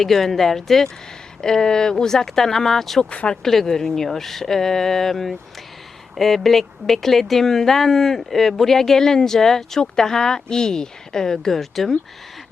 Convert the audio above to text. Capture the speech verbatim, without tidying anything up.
Gönderdi. Ee, uzaktan ama çok farklı görünüyor. Ee, e, beklediğimden e, buraya gelince çok daha iyi e, gördüm.